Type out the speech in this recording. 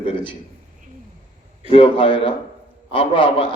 পেরেছি। প্রিয় ভাইয়েরা, আমরা।